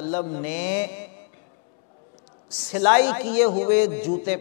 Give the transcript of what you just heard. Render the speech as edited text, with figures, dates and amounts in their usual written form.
ने सिलाई किए हुए जूते।